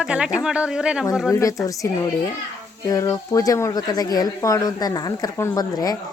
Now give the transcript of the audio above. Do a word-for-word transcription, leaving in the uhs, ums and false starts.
ಗಲಾಟೆ ಮಾಡೋರು ಇವರೇ. ಒಂದು ವಿಡಿಯೋ ತೋರಿಸಿ ನೋಡಿ. ಇವರು ಪೂಜೆ ಮಾಡ್ಬೇಕಾದಾಗ ಹೆಲ್ಪ್ ಮಾಡು ಅಂತ ನಾನು ಕರ್ಕೊಂಡು ಬಂದರೆ.